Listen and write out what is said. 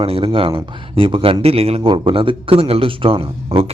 വേണമെങ്കിലും കാണാം. ഇനിയിപ്പോൾ കണ്ടില്ലെങ്കിലും കുഴപ്പമില്ല, അതൊക്കെ നിങ്ങളുടെ ഇഷ്ടമാണ്. ഓക്കെ.